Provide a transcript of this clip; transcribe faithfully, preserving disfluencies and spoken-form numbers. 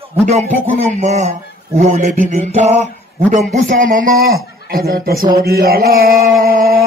Gudon pokunuma wole diminta gudon busama ma anyanta sodi ala.